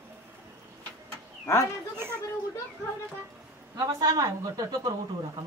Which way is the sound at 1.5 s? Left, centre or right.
Left.